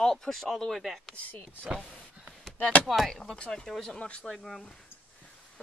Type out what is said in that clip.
All pushed all the way back the seat, so that's why it looks like there wasn't much legroom.